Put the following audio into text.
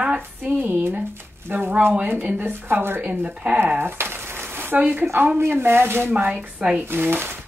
Not seen the Rowan in this color in the past, so you can only imagine my excitement.